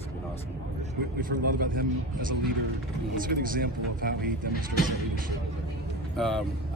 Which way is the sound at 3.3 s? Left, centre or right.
Right.